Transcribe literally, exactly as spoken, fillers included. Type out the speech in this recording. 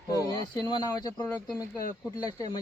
तर हे शिनवा नावाचे प्रोडक्ट तुम्ही क- कुठल्या स्टे- म्हणजे.